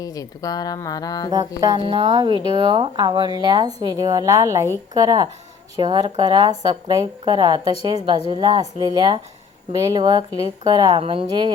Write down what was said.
जय Tukaram Maharaj. भक्तांनो, video आवडल्यास व्हिडिओला like करा, शेअर करा, सबस्क्राईब करा. तसेच बाजूला असलेल्या बेलवर क्लिक करा, म्हणजे.